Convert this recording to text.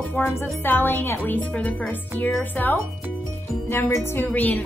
forms of selling, at least for the first year or so. Number two,